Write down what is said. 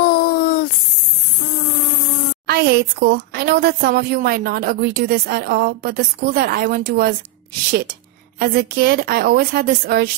I hate school. I know that some of you might not agree to this at all, but the school that I went to was shit. As a kid, I always had this urge.